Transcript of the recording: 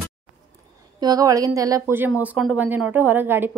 ಇವಾಗ ಒಳಗಿಂದ ಎಲ್ಲ ಪೂಜೆ ಮುಗಿಸ್ಕೊಂಡು ಬಂದು ನೋಡ್ರಿ, ಹೊರಗೆ ಗಾಡಿ.